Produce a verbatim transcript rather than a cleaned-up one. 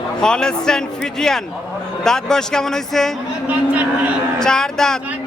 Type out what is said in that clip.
Holstein Friesian. দাঁত বয়স কেমন হয়েছে? চার দাঁত।